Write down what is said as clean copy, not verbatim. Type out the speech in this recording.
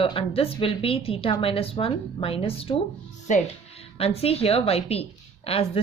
And this will be theta minus 1 minus 2 z. And see here yp, as this.